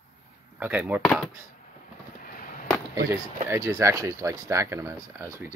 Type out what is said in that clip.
Okay, more pops. AJ's actually like stacking them as we